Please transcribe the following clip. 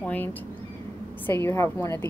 Point. Say you have one of